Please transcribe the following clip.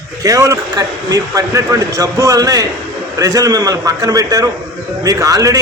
కేవలం మీకు పట్టినటువంటి జబ్బు వల్లనే ప్రజలు మిమ్మల్ని పక్కన పెట్టారు. మీకు ఆల్రెడీ.